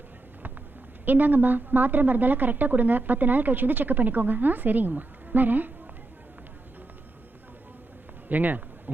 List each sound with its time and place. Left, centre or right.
1.0 s a woman's voice: right
8.3 s a woman's voice: right